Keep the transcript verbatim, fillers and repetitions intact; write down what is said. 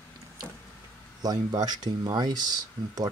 Lá embaixo tem mais um porta.